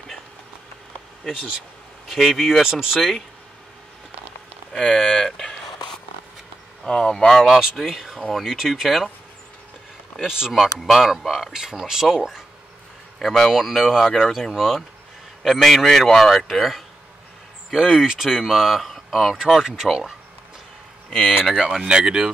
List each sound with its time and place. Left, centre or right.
2.0 s speech: centre
4.9 s a sound: centre
6.8 s speech: centre
10.2 s speech: centre
10.5 s speech: centre
21.1 s speech: centre
21.7 s speech: centre